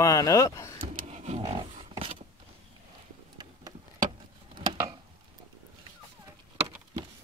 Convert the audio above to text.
Line up.